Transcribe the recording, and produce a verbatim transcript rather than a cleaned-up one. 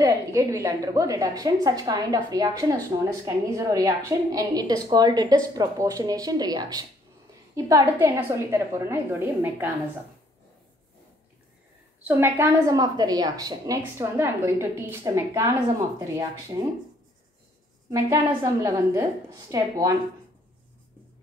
Aldehyde will undergo reduction. Such kind of reaction is known as Cannizzaro reaction and it is called disproportionation reaction. இப்போ அடுத்து என்ன சொல்லி தர போறோம்னா இதோடைய mechanism. So mechanism of the reaction. Next வந்து I'm going to teach the mechanism of the reaction. மெக்கானிசமில் வந்து step one.